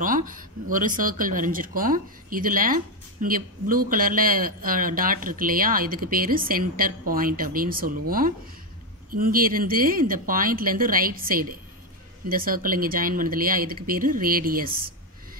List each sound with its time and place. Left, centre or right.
0.0 s speech: right